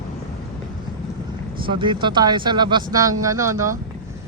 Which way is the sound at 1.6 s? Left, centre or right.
Centre.